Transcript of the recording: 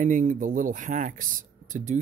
Finding the little hacks to do